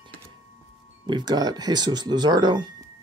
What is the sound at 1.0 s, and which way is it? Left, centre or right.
Speech, centre.